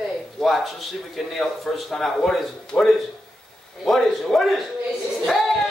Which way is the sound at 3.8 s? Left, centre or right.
Centre.